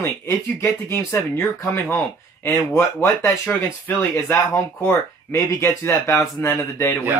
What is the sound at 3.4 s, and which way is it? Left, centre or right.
Speech, left.